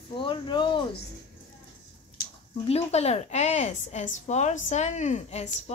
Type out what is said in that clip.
For rose. Blue color S, S for sun, S.